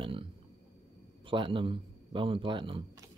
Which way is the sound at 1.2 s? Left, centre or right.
Centre.